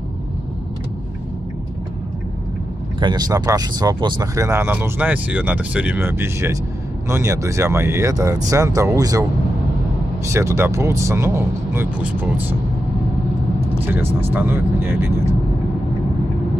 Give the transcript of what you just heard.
Конечно, напрашивается вопрос, нахрена она нужна, если ее надо все время объезжать. Но нет, друзья мои, это центр, узел. Все туда прутся, ну и пусть прутся. Интересно, остановят меня или нет.